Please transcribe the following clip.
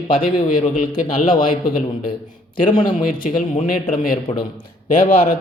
பதவி உயர்வுகளுக்கு நல்ல வாய்ப்புகள் உண்டு. திருமண முயற்சிகள் முன்னேற்றம் ஏற்படும். வியாபார.